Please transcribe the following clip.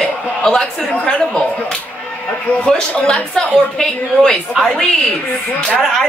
Alexa's incredible. Push Alexa or Peyton Royce, please. That I